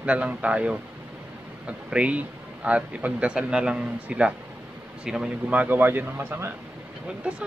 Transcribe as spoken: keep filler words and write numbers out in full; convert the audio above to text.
Na lang tayo. Mag-pray at ipagdasal na lang sila. Sino man yung gumagawa dyan ng masama, magdasal.